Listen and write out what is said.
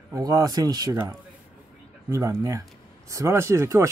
小川選手が2番ね。素晴らしいです。今日は。